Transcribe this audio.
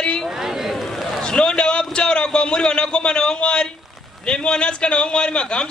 Zvino ndava kutaura kwamuri vanakomana vaMwari nemi vanasikana vaMwari magamuchira.